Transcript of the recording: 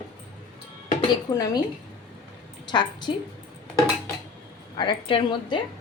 দেখুন আমি ছাঁকছি আর একটার মধ্যে।